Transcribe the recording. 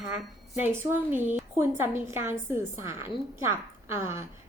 ในช่วงนี้คุณจะมีการสื่อสารกับ